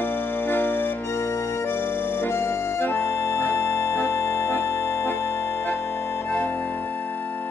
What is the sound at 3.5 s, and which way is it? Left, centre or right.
Music, left.